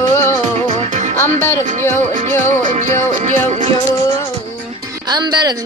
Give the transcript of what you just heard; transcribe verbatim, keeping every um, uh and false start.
I'm better than you, and you, and you, and you, and you. I'm better than.